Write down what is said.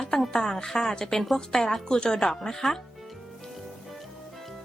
ต่างๆ ค่ะ จะเป็นพวก stylus กูโจดอกนะคะ